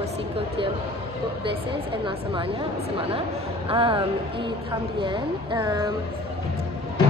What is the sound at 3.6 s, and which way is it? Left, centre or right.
Speech, centre.